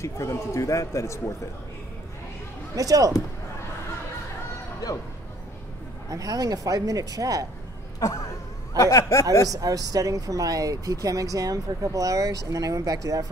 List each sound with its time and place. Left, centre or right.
0.0 s a man's voice: left
2.7 s speech: right
6.0 s speech: right
8.0 s a sound: left
8.7 s speech: left
9.5 s speech: right